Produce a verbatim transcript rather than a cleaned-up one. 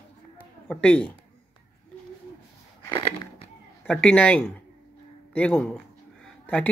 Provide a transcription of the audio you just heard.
Forty, thirty nine, দেখুন।